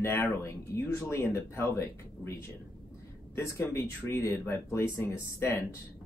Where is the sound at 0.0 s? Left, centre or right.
Left.